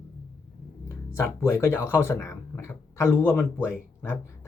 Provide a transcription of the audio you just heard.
สัตว์ป่วยก็จะเอาเข้าสนามนะครับ ถ้ารู้ว่ามันป่วยนะครับ